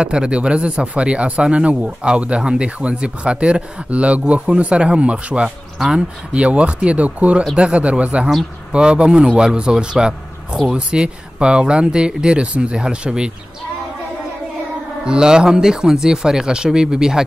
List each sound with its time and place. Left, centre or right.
0.0 s speech: centre
15.0 s speech: centre